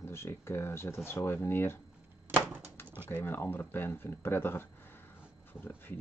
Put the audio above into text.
Dus ik zet dat zo even neer. Ik pak even een andere pen, vind ik prettiger voor de video.